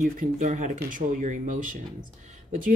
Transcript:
You can learn how to control your emotions. But you